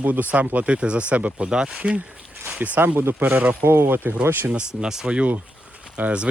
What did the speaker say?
Буду сам платити за себе податки і сам буду перераховувати гроші на свою.